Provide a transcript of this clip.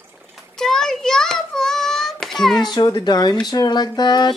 Can you show the dinosaur like that?